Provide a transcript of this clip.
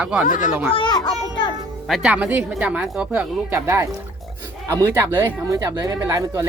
ก่อนเพื่อจะลงอ่ะ ตัวใหญ่ออกไปก่อน ไปจับมาสิไปจับมาตัวเผือกลูกจับได้ เอามือจับเลย เอามือจับเลยไม่เป็นไรมันตัว